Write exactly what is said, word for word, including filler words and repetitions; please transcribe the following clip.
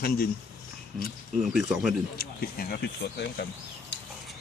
แผ่นดิน เรื่องพริกสองแผ่นดิน พริกแห้งกับพริกสดใส่กัน